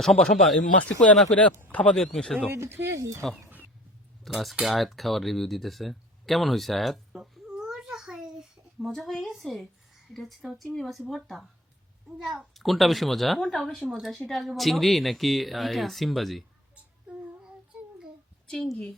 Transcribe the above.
সম্পা সম্পা, এই মাছটি কইয়া না কইরা থাপা দিয়ে তুমি শেষ দাও। হ্যাঁ। তো আজকে আয়াত খাওয়ার রিভিউ দিতেছে, কেমন হয়েছে আয়াত? মজা হয়ে গেছে। এটা হচ্ছে তোমার চিংড়ি মাছের ভর্তা। কোনটা বেশি মজা? কোনটা বেশি মজা সেটা আগে বলো। চিংড়ি নাকি সিমবাজি? চিংড়ি।